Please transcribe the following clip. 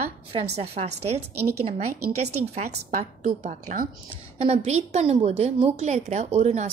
From Safa styles. இன்றைக்கி நம்ம interesting facts part 2 பார்க்கலாம். நம்ம ப்ரீத் பண்ணும்போது மூக்கில் இருக்கிற ஒரு